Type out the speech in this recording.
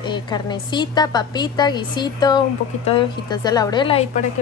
Carnecita, papita, guisito, un poquito de hojitas de laurel ahí para que